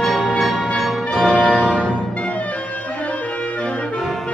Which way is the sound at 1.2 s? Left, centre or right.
Centre.